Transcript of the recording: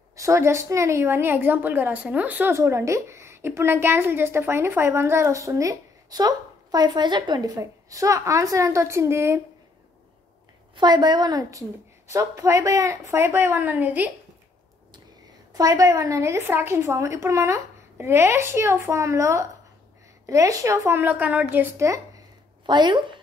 So just నేను ఇవన్నీ ఎగ్జాంపుల్గా రాశాను. సో చూడండి, ఇప్పుడు నేను క్యాన్సిల్ చేస్తే 5ని 5 1 జర్ వస్తుంది. సో 5 5 జర్ 25. సో ఆన్సర్ ఎంత వచ్చింది? 5/1 వచ్చింది. సో 5/1 అనేది ఫ్రాక్షన్ ఫామ్. ఇప్పుడు మనం రేషియో ఫామ్లో కన్వర్ట్ చేస్తే 5.